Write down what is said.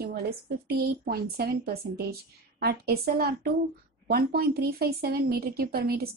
Is 58.7%. At SLR2, 1.357 meter cube per meter.